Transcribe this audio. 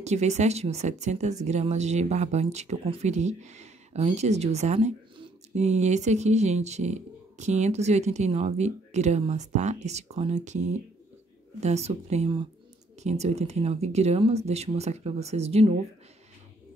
Aqui veio certinho, 700 gramas de barbante que eu conferi antes de usar, né? E esse aqui, gente, 589 gramas, tá? Esse cone aqui da Suprema, 589 gramas. Deixa eu mostrar aqui pra vocês de novo.